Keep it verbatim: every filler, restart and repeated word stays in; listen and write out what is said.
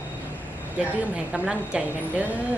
อย่าลืมให้กำลังใจกันเด้อ